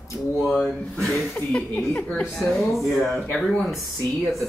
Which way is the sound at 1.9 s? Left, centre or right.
Centre.